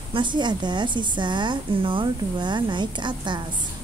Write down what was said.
Masih ada sisa 0, 2 naik ke atas.